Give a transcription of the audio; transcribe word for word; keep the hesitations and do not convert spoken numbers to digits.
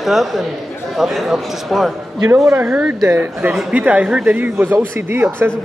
Up and up, up to spar. You know what I heard? That, that he, Pita, I heard that he was O C D, obsessive.